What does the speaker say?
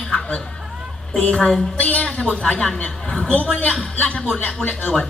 หักเลย ตีใคร ตีไอ้ราชบุตรสายันเนี่ยกูไม่เรียกราชบุตรแหละกูเรียกเออวัน